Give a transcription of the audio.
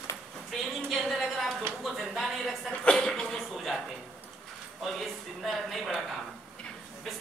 Training के अंदर अगर आप लोगों को जिंदा नहीं रख सकते तो वो सो जाते हैं, और ये जिंदा रखना ही बड़ा काम है।